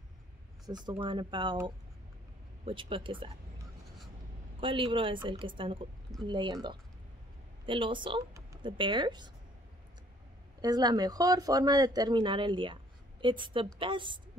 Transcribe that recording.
This is the one about, which book is that? ¿Cuál libro es el que están leyendo? ¿Del oso? The Bears? Es la mejor forma de terminar el día. It's the best.